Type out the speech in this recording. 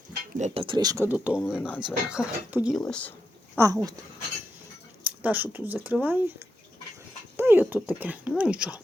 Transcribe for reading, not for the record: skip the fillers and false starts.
Де та кришка до того млина зверху поділася? А, от. Та, що тут закриває. Та й отут таке. Ну нічого.